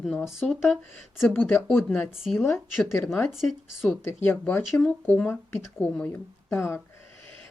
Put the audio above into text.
1 сота, це буде 1,14, як бачимо, кома під комою. Так.